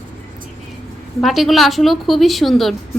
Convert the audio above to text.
বাটিগুলো আসলেও খুবই সুন্দর।